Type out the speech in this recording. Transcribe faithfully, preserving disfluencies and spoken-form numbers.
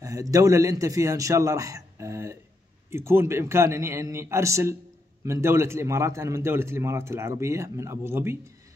الدولة اللي أنت فيها. إن شاء الله راح يكون بإمكاني أني أرسل من دولة الإمارات. أنا من دولة الإمارات العربية، من أبو ظبي.